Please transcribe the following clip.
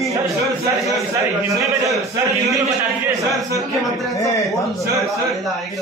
Sir, sir, Hindi में, sir, Hindi में बता दीजिए। Sir, sir, मुख्यमंत्र्यांचा फोन sir, sir. आलेला आहे.